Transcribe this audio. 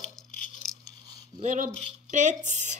Little bits.